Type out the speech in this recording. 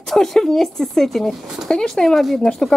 Тоже вместе с этими. Конечно, им обидно, что